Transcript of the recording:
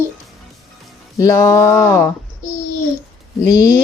ลอ อี ลี